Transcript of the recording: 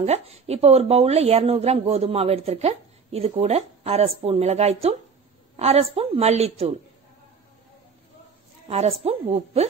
இப்போ ஒரு பவுல்ல 200 கிராம் கோதுமை மாவு எடுத்திருக்கேன். இது கூட அரை ஸ்பூன் மிளகாய்த்தூள், அரை ஸ்பூன் மல்லித்தூள், அரை ஸ்பூன் உப்பு.